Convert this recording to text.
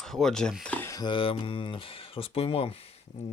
Отже, розповімо.